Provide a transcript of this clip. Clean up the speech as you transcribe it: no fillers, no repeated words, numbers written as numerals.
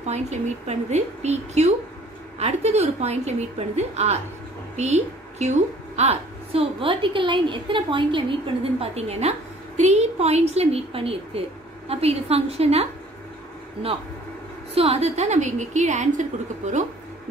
பாயிண்ட்ல மீட் பண்ணுது PQ, அடுத்தது ஒரு பாயிண்ட்ல மீட் பண்ணுது R, PQR. So vertical line எத்தனை பாயிண்ட்ல மீட் பண்ணுதுன்னு பார்த்தீங்கன்னா 3 பாயிண்ட்ஸ்ல மீட் பண்ணியிருக்கு. அப்போ இது ஃபங்க்ஷனா? நோ. ஸோ அதை தான் நம்ம இங்கே கீழே ஆன்சர் கொடுக்க போகிறோம்.